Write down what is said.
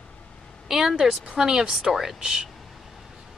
And there's plenty of storage.